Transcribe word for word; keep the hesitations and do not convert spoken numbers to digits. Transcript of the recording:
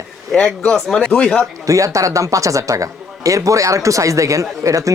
এক গজ মানে দুই হাত। দুই হাত তারের দাম পাঁচ হাজার টাকা। এরপরে আরেকটু সাইজ দেখেন, এটা।